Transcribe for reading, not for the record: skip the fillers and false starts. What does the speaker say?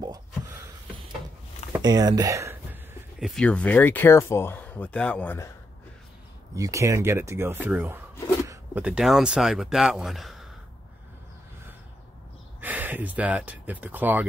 And if you're very careful with that one, you can get it to go through. But the downside with that one is that if the clog